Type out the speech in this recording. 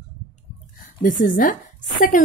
This is the second.